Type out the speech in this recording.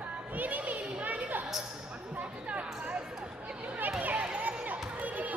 Eeny, meeny, miny, mo.